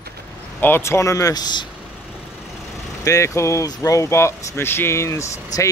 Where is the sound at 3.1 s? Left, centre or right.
Left.